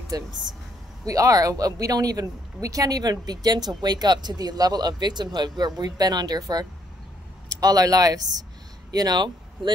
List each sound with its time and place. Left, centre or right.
0.1 s speech: right
1.0 s speech: right